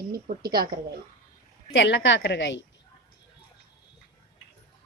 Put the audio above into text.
ఎన్ని పొట్టి కాకరకాయ, తెల్ల కాకరకాయ.